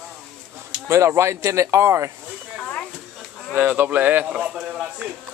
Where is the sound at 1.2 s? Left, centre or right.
Right.